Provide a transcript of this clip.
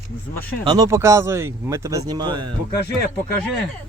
З машини. А ну показуй, ми тебе знімаємо. Покажи, покажи.